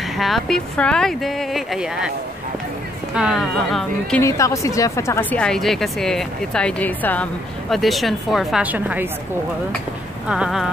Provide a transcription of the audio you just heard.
Happy Friday! Ayan. Kinita ko si Jeff at saka si IJ kasi it's IJ's audition for Fashion High School.